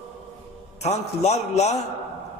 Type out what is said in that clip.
Tanklarla.